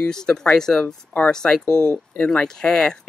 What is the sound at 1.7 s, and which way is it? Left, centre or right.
Speech, right.